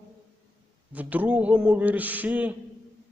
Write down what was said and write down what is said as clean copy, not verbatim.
В другому вірші.